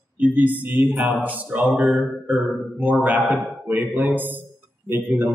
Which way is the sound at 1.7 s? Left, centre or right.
Centre.